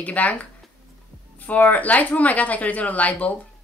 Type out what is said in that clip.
Piggy bank. For Lightroom, I got like a little light bulb.